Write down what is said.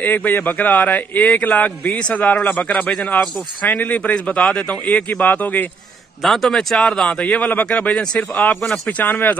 एक भाई ये बकरा आ रहा है 1,20,000 वाला बकरा भाईजान, आपको फाइनली प्राइस बता देता हूँ, एक ही बात होगी। दांतों में 4 दांत है। ये वाला बकरा भाईजान सिर्फ आपको ना 95,000।